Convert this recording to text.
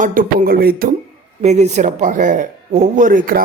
மாட்டுப் பொங்கல் வைத்தும் வெகு சிறப்பாக ஒவ்வொரு.